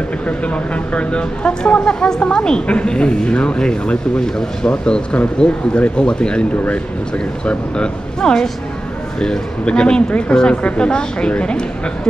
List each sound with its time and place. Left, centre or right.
0.4 s speech: left
2.6 s a woman's voice: left
7.4 s speech: left
9.7 s speech: left